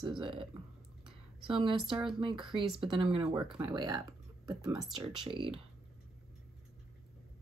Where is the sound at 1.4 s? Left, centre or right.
Centre.